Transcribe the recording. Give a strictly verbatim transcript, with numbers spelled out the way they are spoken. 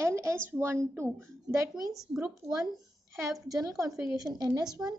N S one two. That means group one have general configuration N S one.